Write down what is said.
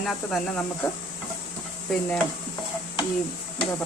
അതിനകത്ത് തന്നെ നമുക്ക് പിന്നെ ഈ എന്താ.